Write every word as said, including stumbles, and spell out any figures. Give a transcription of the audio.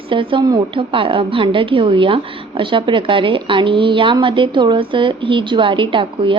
मिक्सरचं मोठं पा भांडं घेऊया अशा प्रकारे आणि यामध्ये थोडंसं ही ज्वारी टाकूया.